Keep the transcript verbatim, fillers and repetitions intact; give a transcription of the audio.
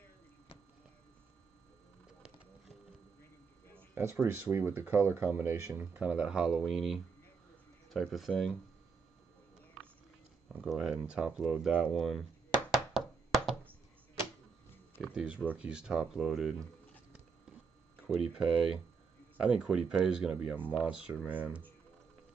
That's pretty sweet with the color combination, kind of that Halloween-y type of thing. I'll go ahead and top load that one. Get these rookies top loaded. Kwity Paye. I think Kwity Paye is gonna be a monster, man.